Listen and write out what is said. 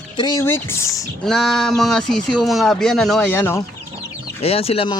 3 weeks na mga sisiw, mga abyan, ano, ayan oh. Ayan sila mga.